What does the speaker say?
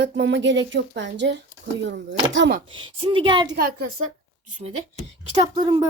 Dağıtmama gerek yok bence. Koyuyorum böyle. Tamam. Şimdi geldik arkadaşlar. Düşmedi. Kitaplarım böyle.